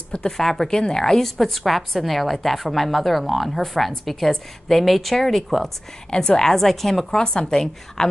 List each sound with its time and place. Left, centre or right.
0.4 s a woman's voice: centre
6.0 s a woman's voice: centre
7.1 s a woman's voice: centre